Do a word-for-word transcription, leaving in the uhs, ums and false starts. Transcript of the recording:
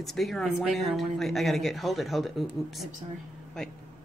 It's bigger on one end. It's bigger on one end than the other. Wait, I gotta get, hold it, hold it. Ooh, oops. Oops, sorry. Wait.